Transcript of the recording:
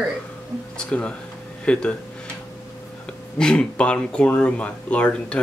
It's gonna hit the bottom corner of my large intestine.